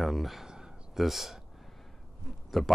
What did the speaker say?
And the